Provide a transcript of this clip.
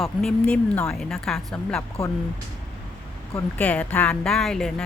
อกนิ่มๆหน่อยนะคะสำหรับคนแก่ทานได้เลยนะ